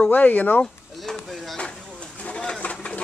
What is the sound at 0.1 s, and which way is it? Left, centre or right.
Speech, left.